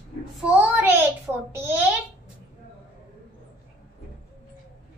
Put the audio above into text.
4 8 48.